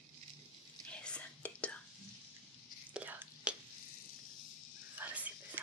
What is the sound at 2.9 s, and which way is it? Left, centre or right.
Whispering, centre.